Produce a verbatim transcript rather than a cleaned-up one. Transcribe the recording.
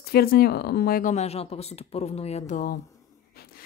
Stwierdzenie mojego męża, on po prostu to porównuje do